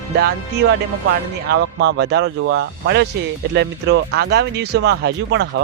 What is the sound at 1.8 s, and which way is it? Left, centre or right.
Speech, right.